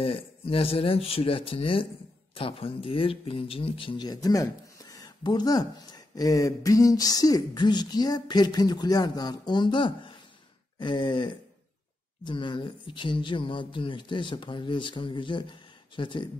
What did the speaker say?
Nəzərən sürətini tapın deyir birincinin ikinciyə. Deməli, burada birincisi güzgüyə perpendikulyardır. Onda deməli, ikinci maddi nöqtə isə paralel istiqamətdə güzgüyə sürəti.